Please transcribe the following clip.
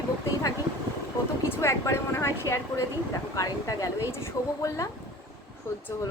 বকতেই থাকি, কত কিছু একবারে মনে হয় শেয়ার করে দিই। দেখো কারেন্টটা গেল, এই যে শোবো বললাম, সহ্য হলো।